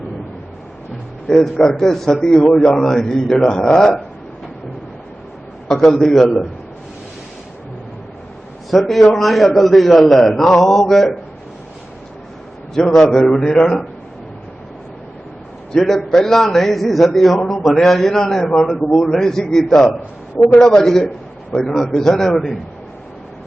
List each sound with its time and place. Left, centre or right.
1.3 s a man's voice: centre
5.6 s a man's voice: centre
8.7 s a man's voice: centre
12.7 s a man's voice: centre
15.7 s a man's voice: centre